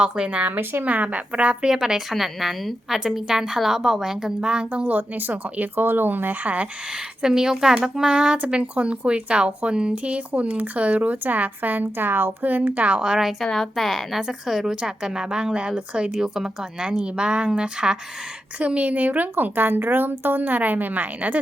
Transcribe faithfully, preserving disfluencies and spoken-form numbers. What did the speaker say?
บอกเลยนะ ไม่ใช่มาแบบราบเรียบอะไรขนาดนั้น อาจจะมีการทะเลาะเบาะแว้งกันบ้าง ต้องลดในส่วนของอีโกลงนะคะ จะมีโอกาสมากๆ จะเป็นคนคุยเก่าคนที่คุณเคยรู้จักแฟนเก่า เพื่อนเก่าอะไรก็แล้วแต่ น่าจะเคยรู้จักกันมาบ้างแล้ว หรือเคยดีลกันมาก่อนหน้านี้บ้างนะคะ คือมีในเรื่องของการเริ่มต้นอะไรใหม่ๆน่าจะ